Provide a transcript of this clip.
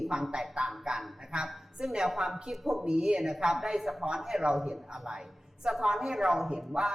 ความแตกต่างกันนะครับ ซึ่งแนวความคิดพวกนี้นะครับได้สะท้อนให้เราเห็นอะไร สะท้อนให้เราเห็นว่า